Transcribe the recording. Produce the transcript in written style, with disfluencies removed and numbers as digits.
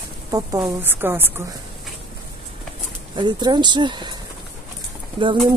Попала в сказку. А ведь раньше давным.